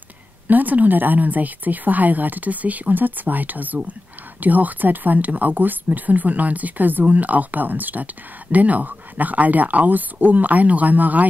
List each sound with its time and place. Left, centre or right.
0.5 s speech: right